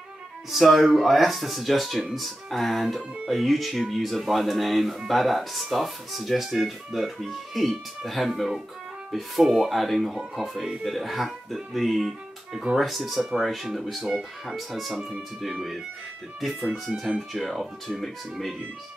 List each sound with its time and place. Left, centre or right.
0.5 s speech: centre
15.0 s speech: centre
16.7 s speech: centre